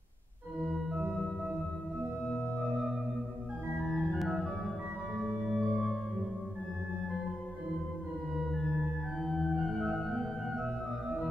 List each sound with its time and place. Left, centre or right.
0.6 s organ: centre
3.8 s organ: centre
5.4 s singing bowl: centre
8.4 s organ: centre
9.5 s music: centre